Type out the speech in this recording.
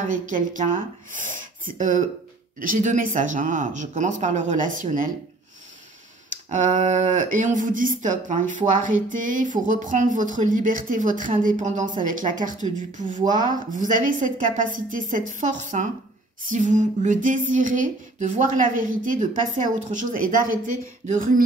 Avec quelqu'un. J'ai deux messages, hein. Je commence par le relationnel. Et on vous dit stop, hein. Il faut arrêter, il faut reprendre votre liberté, votre indépendance avec la carte du pouvoir. Vous avez cette capacité, cette force, hein, si vous le désirez, de voir la vérité, de passer à autre chose et d'arrêter de ruminer.